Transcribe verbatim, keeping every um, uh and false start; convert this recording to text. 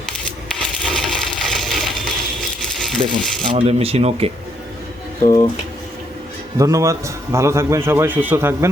দেখুন আমাদের মেশিন ওকে। তো ধন্যবাদ, ভালো থাকবেন সবাই, সুস্থ থাকবেন।